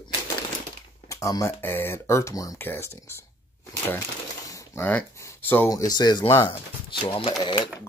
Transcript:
I'm gonna add earthworm castings. Okay. All right. So it says lime. So I'm gonna add.